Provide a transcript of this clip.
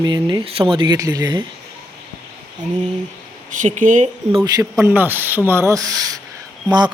यांनी समाधी घेतलेली आहे आणि शके 950 सुमारास.